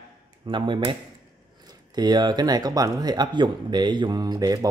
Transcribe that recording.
50m. Thì cái này các bạn có thể áp dụng để dùng để bảo.